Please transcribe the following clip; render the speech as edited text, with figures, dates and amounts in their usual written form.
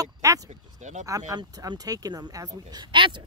Answer. Stand up, I'm taking them as we answer.